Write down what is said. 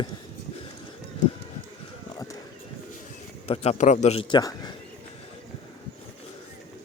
От. Така правда життя.